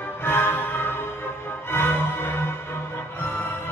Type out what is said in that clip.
(no speech)